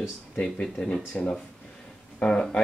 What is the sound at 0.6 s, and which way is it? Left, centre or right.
Speech, centre.